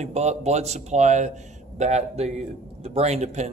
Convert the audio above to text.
Blood supply that the brain depends.